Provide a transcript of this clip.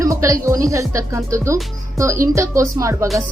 ಮಕ್ಕಳ ಯೋನಿ ಹೇಳ್ತಕ್ಕಂಥದ್ದು ಇಂಟರ್ ಕೋರ್ಸ್ ಮಾಡುವಾಗ.